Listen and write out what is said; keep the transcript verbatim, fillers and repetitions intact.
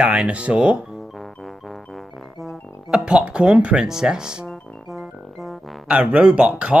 Dinosaur, a popcorn princess, a robot car.